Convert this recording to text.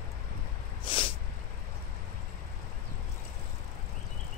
(no speech)